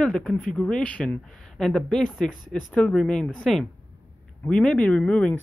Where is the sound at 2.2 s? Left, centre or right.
Left.